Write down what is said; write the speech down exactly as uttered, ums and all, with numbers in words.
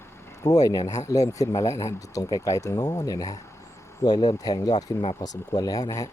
กล้วยเนี่ยนะฮะเริ่มขึ้นมาแล้วนะฮะอยู่ตรงไกลๆตรงโน้นเนี่ยนะฮะ กล้วยเริ่มแทงยอดขึ้นมาพอสมควรแล้วนะฮะ